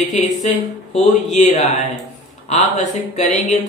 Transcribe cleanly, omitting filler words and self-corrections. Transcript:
देखिए इससे हो ये रहा है। आप ऐसे करेंगे।